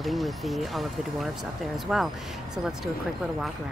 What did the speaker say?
With all of the dwarves up there as well. So let's do a quick little walk around.